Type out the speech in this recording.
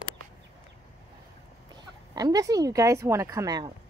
I'm guessing you guys want to come out.